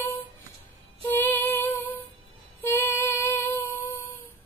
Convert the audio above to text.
A.